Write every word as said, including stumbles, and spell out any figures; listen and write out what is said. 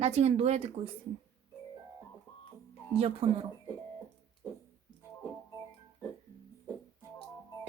나 지금 노래 듣고 있음. 이어폰으로.